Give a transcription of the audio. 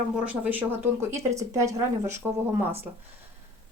Борошна вищого гатунку і 35 грамів вершкового масла.